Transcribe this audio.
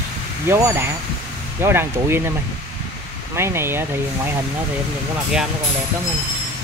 Gió đạn trụi anh em ơi. Máy này thì ngoại hình nó thì em nhìn cái mặt gam nó còn đẹp lắm anh.